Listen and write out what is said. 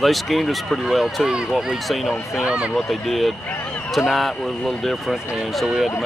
They schemed us pretty well too, what we'd seen on film and what they did. Tonight was a little different, and so we had to